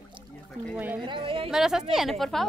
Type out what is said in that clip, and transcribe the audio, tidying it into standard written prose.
Bueno. ¿Me lo sostiene, por favor?